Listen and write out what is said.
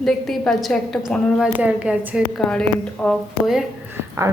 দেখতেই পাচ্ছ 1:15 বাজে আর গেছে কারেন্ট অফ হয়ে। আর।